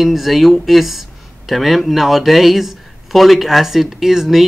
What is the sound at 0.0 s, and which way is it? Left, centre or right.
Speech, centre.